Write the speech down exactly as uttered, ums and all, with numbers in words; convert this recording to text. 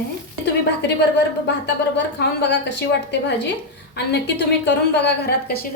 तुम्ही भाकरी बरोबर, भाताबरोबर खाऊन बघा कशी वाटते भाजी आणि नक्की तुम्ही करून बघा घरात कशी.